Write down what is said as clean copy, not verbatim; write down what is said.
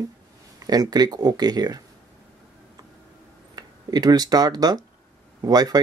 And click OK here. It will start the Wi-Fi